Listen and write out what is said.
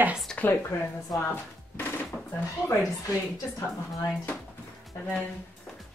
Guest cloakroom as well. So all very discreet, just tucked behind. And then